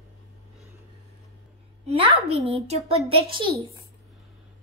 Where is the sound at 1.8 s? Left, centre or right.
Right.